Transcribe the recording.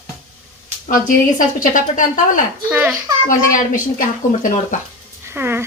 ಆ ಜೀರಿಗೆ ಸಾಸಿವೆ ಚಟಪಟ ಅಂತಾವಲ್ಲ, ಒಂದ್ ಎರಡು ಮೆಣಸಿನ್ಕಾಯಿ ಹಾಕೊಂಡ್ಬಿಡ್ತೇನೆ ನೋಡಪ್ಪ. ಹಾಂ.